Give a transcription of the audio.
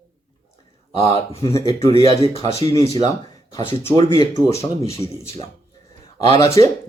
আর একটু রেয়াজে খাসি নিয়েছিলাম, খাসির চর্বি একটু ওর সঙ্গে মিশিয়ে দিয়েছিলাম। আর আছে।